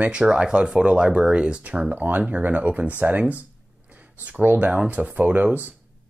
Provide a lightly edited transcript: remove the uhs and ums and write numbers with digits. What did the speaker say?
Make sure iCloud Photo Library is turned on. You're going to open Settings, scroll down to Photos,